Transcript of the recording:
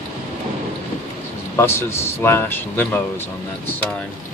It says buses slash limos on that sign.